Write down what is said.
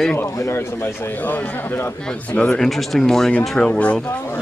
Another interesting morning in trail world.